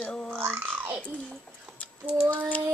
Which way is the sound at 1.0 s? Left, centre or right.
Left.